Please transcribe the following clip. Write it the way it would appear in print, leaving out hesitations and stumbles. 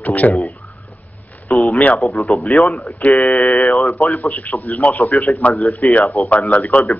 του μη απόπλου των πλοίων και ο υπόλοιπος εξοπλισμός, ο οποίος έχει μαζευτεί από πανελλαδικό επίπεδο.